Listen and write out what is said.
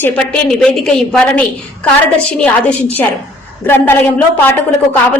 చేపట్టి నివేదిక ఇవ్వాలని కార్యదర్శిని ఆదేశించారు. గ్రంథాలయంలో పాఠకులకు కావలసిన